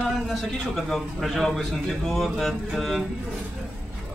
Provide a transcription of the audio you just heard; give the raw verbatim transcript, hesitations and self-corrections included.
Nesakyčiau, kad gal pradžia labai sunki buvo, bet.